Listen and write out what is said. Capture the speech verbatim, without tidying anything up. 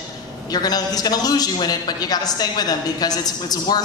You're gonna, he's gonna lose you in it, but you gotta stay with him because it's, it's worth.